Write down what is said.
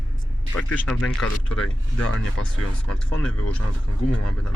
Praktyczna wnęka, do której idealnie pasują smartfony, wyłożona taką gumą, aby na